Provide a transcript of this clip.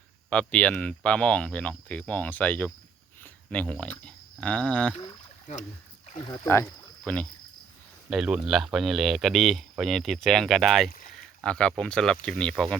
ปลาเปลี่ยนปลามองพี่น้องถือมองใส่อยู่ในห้วย งาม ไปผู้นี้ได้รุ่นละพ่อใหญ่แหล่ก็ดีพ่อใหญ่ทิดแสงก็ได้เอาครับผมสำหรับคลิปนี้พอกัน